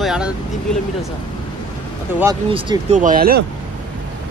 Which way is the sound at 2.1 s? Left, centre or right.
Centre.